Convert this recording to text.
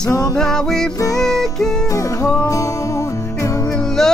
Somehow we make it home. And we love.